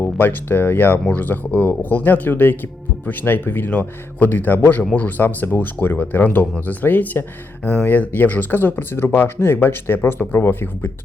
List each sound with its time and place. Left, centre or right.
0.0 s speech: left